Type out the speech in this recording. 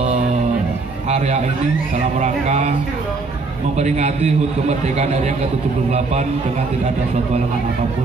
Area ini dalam rangka memperingati HUT Kemerdekaan RI yang ke-78 dengan tidak ada suatu halangan apapun.